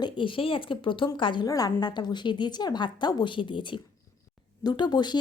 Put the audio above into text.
এসেই আজকে প্রথম কাজ হলো রান্নাটা বসিয়ে দিয়েছি আর ভাতটাও বসিয়ে দিয়েছি, দুটো বসিয়ে।